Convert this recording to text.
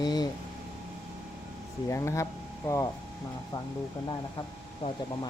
นี้ เสียงนะครับ ก็มาฟังดูกันได้นะครับ ก็จะประมาณ